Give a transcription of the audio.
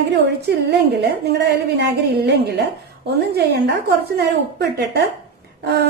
ഒഴിച്ചില്ലെങ്കിൽ, നിങ്ങളുടെ കയ്യിൽ വിനാഗിരി ഇല്ലെങ്കിൽ ഒന്നും ചെയ്യണ്ട, കുറച്ചു നേരം ഉപ്പിട്ടിട്ട്.